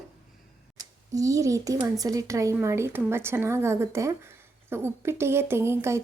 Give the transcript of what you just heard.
ಈ ರೀತಿ ಒಂದ್ಸಲಿ ಟ್ರೈ ಮಾಡಿ, ತುಂಬ ಚೆನ್ನಾಗಾಗುತ್ತೆ. ಸೊ ಉಪ್ಪಿಟ್ಟಿಗೆ ತೆಂಗಿನಕಾಯಿ.